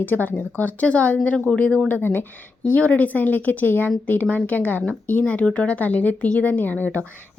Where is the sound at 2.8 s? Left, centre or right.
Left.